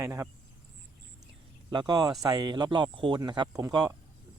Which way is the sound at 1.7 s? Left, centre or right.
Centre.